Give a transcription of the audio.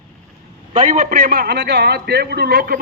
దైవ ప్రేమ అనగా దేవుడు లోకము.